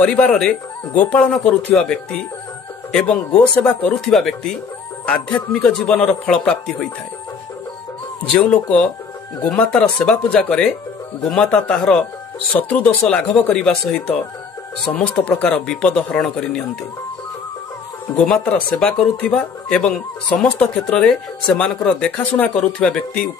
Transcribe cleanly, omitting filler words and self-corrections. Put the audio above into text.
ପରିବାରରେ ଗୋପାଳନ କରୁଥିବା ବ୍ୟକ୍ତି ଏବଂ ଗୋ ସେବା କରୁଥିବା ବ୍ୟକ୍ତି ଆଧ୍ୟାତ୍ମିକ ଜୀବନର ଫଳପ୍ରାପ୍ତି ହୋଇଥାଏ। ଯେଉଁ ଲୋକ ଗୋମାତାର ସେବା ପୂଜା କରେ, ଗୋମାତା ତାହାର ଶତ୍ରୁଦୋଷ ଲାଘବ କରିବା ସହିତ ସମସ୍ତ ପ୍ରକାର ବିପଦ ହରଣ କରି ନିଅନ୍ତି। ଗୋମାତାର ସେବା କରୁଥିବା ଏବଂ ସମସ୍ତ କ୍ଷେତ୍ରରେ ସେମାନଙ୍କର ଦେଖାଶୁଣା କରୁଥିବା ବ୍ୟକ୍ତି।